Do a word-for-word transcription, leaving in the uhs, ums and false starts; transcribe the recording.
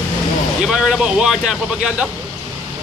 You ever heard about wartime propaganda?